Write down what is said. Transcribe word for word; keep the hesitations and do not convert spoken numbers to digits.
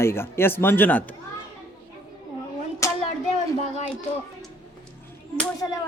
ಈಗ. ಎಸ್ ಮಂಜುನಾಥ್. ಒಂದು ಕಲ್ಲು ಹೊಡೆದೆ ಒಂದು ಭಾಗ ಆಯಿತು. ಮೂರು ಸಲ.